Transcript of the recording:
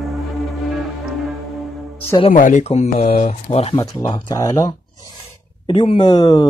السلام عليكم ورحمة الله تعالى. اليوم.